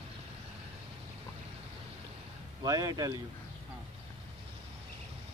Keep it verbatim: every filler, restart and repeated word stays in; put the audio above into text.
Why I tell you?